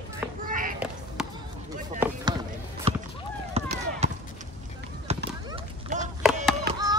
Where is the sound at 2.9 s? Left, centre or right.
Right.